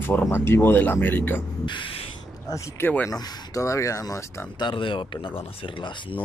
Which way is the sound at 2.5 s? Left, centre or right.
Left.